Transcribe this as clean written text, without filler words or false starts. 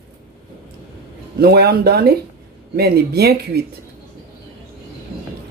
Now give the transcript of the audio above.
Nou wè anndan li? Men li byen kuit.